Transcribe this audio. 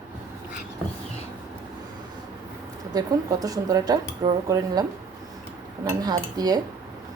তো দেখুন কত সুন্দর একটা রোল করে নিলাম। আমি হাত দিয়ে।